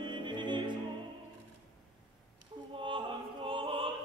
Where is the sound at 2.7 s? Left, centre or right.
Centre.